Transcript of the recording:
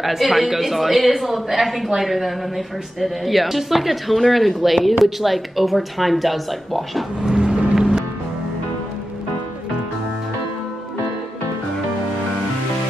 As time goes on. It is a little bit, I think, lighter than when they first did it. Yeah. Just like a toner and a glaze, which like over time does like wash out.